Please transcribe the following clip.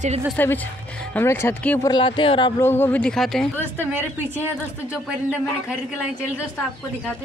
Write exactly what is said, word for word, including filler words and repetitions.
चलिए दोस्तों अभी हम लोग छत के ऊपर लाते हैं और आप लोगों को भी दिखाते हैं। दोस्तों मेरे पीछे है दोस्तों जो परिंदा मैंने खरीद के लाए, चलिए दोस्तों आपको दिखाते हैं।